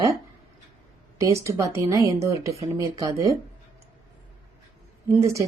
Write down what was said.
Taste பார்த்தீங்கன்னா எந்த ஒரு டிஃப்ரெண்ட்டுமே இருக்காது. இந்த ஸ்டேஜ்.